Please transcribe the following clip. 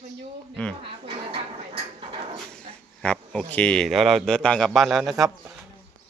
เพิ่นอยู่เดี๋ยวหาคนจะทักไป ครับโอเค เดี๋ยวเราเดินทางกลับบ้านแล้วนะครับ